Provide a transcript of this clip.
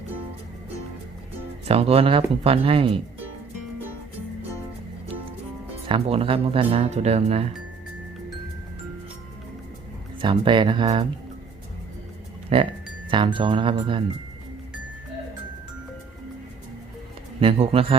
สองตัวนะครับผมฟันให้36นะครับทุกท่านนะตัวเดิมนะ38นะครับ และ32นะครับทุกท่าน16นะครับ